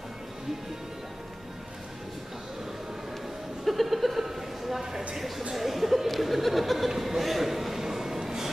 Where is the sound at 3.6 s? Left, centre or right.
Centre.